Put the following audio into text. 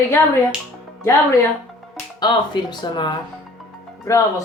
Gel buraya. Gel buraya. Aferin sana. Bravo.